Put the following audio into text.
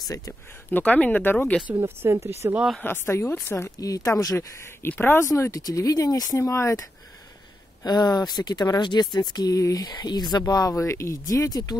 С этим. Но камень на дороге, особенно в центре села, остается. И там же и празднуют, и телевидение снимает всякие там рождественские их забавы, и дети тут.